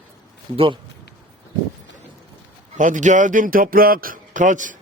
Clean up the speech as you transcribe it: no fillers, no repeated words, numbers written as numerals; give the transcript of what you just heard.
Dur. Hadi geldim Toprak. Kaç.